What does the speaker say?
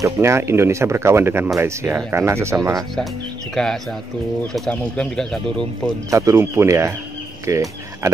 Cocoknya Indonesia berkawan dengan Malaysia, karena sesama juga satu sesama muslim juga satu rumpun. Satu rumpun ya. Oke. Ada.